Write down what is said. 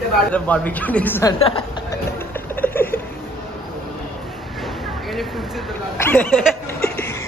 Barbecue nation. এখানে ফ্রুটসের দোকান।